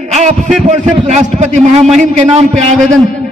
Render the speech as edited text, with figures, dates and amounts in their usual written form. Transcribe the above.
आप सिर्फ और सिर्फ राष्ट्रपति महामहिम के नाम पे आवेदन।